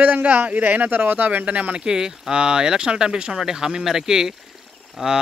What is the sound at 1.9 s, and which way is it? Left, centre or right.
Speech, centre.